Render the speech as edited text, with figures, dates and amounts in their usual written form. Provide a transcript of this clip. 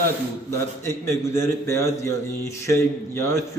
Yoğurtlar, ekmek üzeri beyaz yağ, yağ.